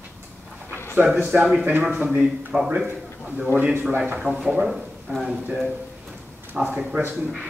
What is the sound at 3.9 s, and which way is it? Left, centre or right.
Speech, right.